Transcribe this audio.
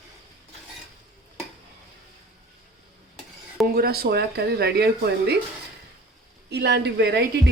గోంగూర soya curry ready అయిపోయింది. ఇలాంటి variety.